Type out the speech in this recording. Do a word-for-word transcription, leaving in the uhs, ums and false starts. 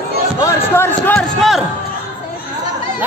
Score, score, score, score!